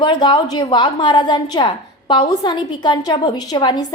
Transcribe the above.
गाव जे वाघ महाराजांच्या पाऊस आणि पिकांच्या भविष्यवाणी.